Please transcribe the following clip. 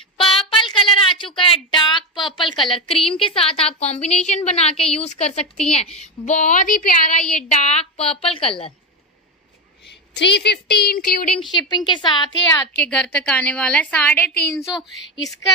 Purple colour आ चुका है, dark purple colour, cream के साथ आप कॉम्बिनेशन बना के यूज कर सकती हैं। बहुत ही प्यारा ये dark purple colour, 350 including shipping के साथ ही आपके घर तक आने वाला है। 350 इसका।